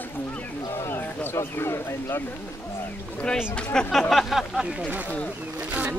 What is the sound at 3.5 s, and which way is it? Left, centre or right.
Speech, centre.